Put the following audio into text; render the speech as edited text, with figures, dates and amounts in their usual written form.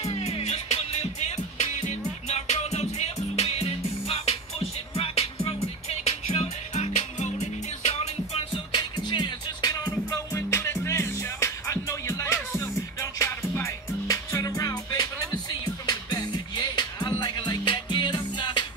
Just put a little dip with it. Now roll those hips with it. Pop it, push it, rock it, roll it. Can't control it, I can hold it. It's all in fun, so take a chance. Just get on the floor and do that dance, y'all. I know you like it, so don't try to fight. Turn around, baby, let me see you from the back. Yeah, I like it like that. Get up now.